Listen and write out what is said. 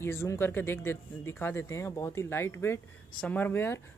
ये जूम करके दिखा देते हैं। बहुत ही light weight summer where.